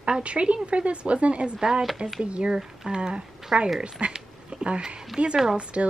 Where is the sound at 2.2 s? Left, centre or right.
Right.